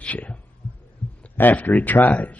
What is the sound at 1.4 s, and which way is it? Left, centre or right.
A man's voice, left.